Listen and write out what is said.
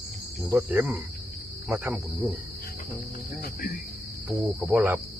กินบ่เต็ม มาทำบุญอยู่นี่ ปู่ก็บ่รับ